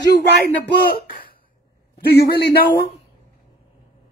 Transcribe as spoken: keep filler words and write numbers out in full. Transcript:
You writing a book, do you really know him?